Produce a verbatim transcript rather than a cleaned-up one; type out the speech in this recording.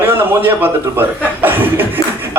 அந்த மூஞ்சியே பார்த்துட்டு இருப்பாரு.